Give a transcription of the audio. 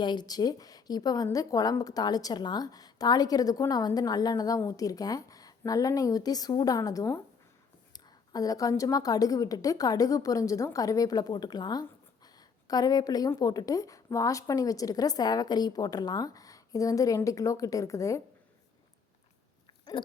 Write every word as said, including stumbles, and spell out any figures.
ஆயிடுச்சு. இப்போ வந்து குழம்புக்கு தாளிச்சிடலாம். தாளிக்கிறதுக்கும் நான் வந்து நல்லெண்ணெய் தான் ஊற்றிருக்கேன். நல்லெண்ணெய் ஊற்றி சூடானதும் அதில் கொஞ்சமாக கடுகு விட்டுட்டு, கடுகு பொரிஞ்சதும் கருவேப்பிலை போட்டுக்கலாம். கருவேப்பிலையும் போட்டுட்டு வாஷ் பண்ணி வச்சுருக்கிற சேவக்கறி போட்டுடலாம். இது வந்து ரெண்டு கிலோ கிட்ட இருக்குது.